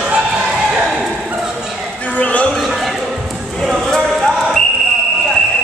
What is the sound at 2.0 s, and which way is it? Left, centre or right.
Opera, left.